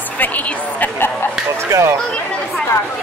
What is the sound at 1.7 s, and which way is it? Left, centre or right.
Speech, right.